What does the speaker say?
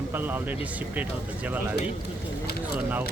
Temple already shifted to the Jebel Ali. So now